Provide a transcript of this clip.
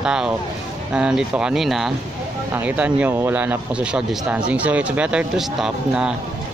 Tao na nandito kanina, nakita nyo wala na pong social distancing. So it's better to stop na.